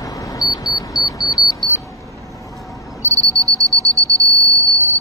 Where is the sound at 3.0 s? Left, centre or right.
Right.